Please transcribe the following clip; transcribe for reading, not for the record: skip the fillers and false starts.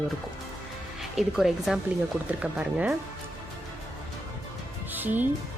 இருக்கும். இதுக்கு ஒரு எக்ஸாம்பிள் இங்கே கொடுத்துருக்கேன் பாருங்கள். ஹி.